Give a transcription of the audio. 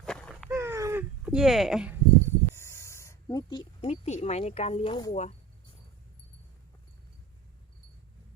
เย่ มิติใหม่ในการเลี้ยงวัว